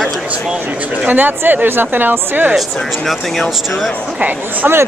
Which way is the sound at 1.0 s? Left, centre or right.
Right.